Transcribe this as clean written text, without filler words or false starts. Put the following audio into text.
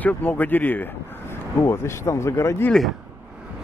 Много деревьев. Вот, если там загородили.